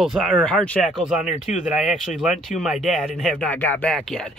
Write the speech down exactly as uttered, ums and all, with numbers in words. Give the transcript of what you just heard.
Or hard shackles on there too that I actually lent to my dad and have not got back yet.